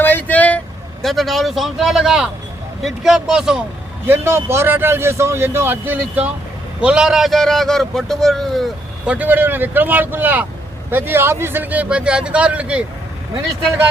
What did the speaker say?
అయితే గత 4 సంవత్సరాలుగా టిడ్కో కోసం ఎన్నో పోరాటాలు చేసాం, ఎన్నో అర్జీలు ఇచ్చాం. కొల్లా రాజారావు గారు పట్టుబడిన విక్రమార్కుల్లా ప్రతి ఆఫీసులకి, ప్రతి అధికారులకి, మినిస్టర్ గారికి.